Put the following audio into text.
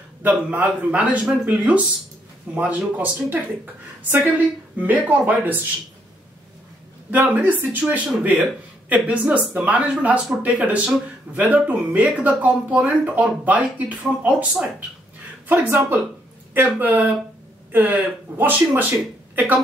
The management will use marginal costing technique. Secondly, make or buy decision. There are many situations where a business, the management has to take a decision whether to make the component or buy it from outside. For example, a washing machine, a